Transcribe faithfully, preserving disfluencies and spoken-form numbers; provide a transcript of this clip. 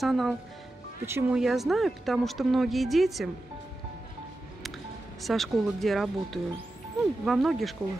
Почему я знаю? Потому что многие дети со школы, где я работаю, ну, во многих школах.